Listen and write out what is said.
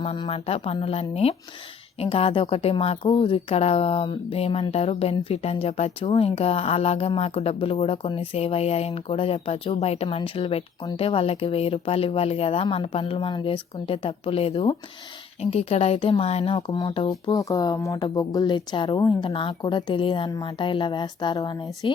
అనమాట పనులన్నీ. ఇంకా అదొకటి మాకు ఇక్కడ ఏమంటారు బెనిఫిట్ అని చెప్పచ్చు. ఇంకా అలాగే మాకు డబ్బులు కూడా కొన్ని సేవ్ అయ్యాయని కూడా చెప్పచ్చు. బయట మనుషులు పెట్టుకుంటే వాళ్ళకి 1000 రూపాయలు ఇవ్వాలి కదా, మన పనులు మనం చేసుకుంటే తప్పు లేదు. ఇంక ఇక్కడైతే మా ఆయన ఒక మూట ఉప్పు, ఒక మూట బొగ్గులు తెచ్చారు. ఇంకా నాకు కూడా తెలియదు అనమాట ఇలా వేస్తారు అనేసి.